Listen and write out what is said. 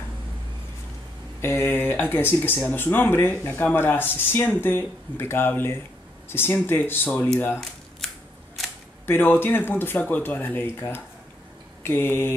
Hay que decir que se ganó su nombre, la cámara se siente impecable, se siente sólida, pero tiene el punto flaco de todas las Leica, que